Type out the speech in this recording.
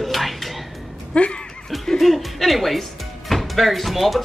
Light. Anyways, very small, but